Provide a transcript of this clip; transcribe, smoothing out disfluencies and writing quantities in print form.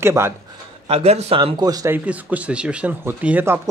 के बाद अगर शाम को इस टाइप की कुछ सिचुएशन होती है तो आपको